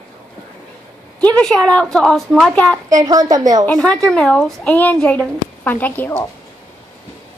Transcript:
Give a shout out to Austin Libecap and Hunter Mills. And Hunter Mills and Jaden Fontecchio.